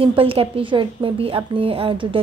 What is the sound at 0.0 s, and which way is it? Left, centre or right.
A woman's voice, right.